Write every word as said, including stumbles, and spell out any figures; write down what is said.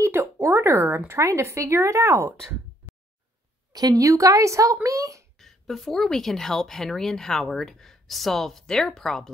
Need to order. I'm trying to figure it out. Can you guys help me? Before we can help Henry and Howard solve their problem,